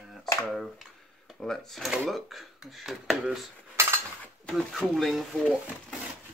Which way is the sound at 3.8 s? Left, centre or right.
Right.